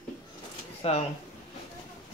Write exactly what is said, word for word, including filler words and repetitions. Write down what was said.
So.